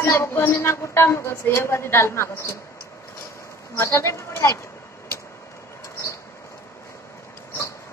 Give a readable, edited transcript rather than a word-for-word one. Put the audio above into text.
ମୁଗ ନା ଗୋଟା ମୁଗ, ସେଇଆକୁ ଆଜି ଡାଲମା କରିଥିଲି। ଭଜା ବି ବଢିଆ ହେଇଛି।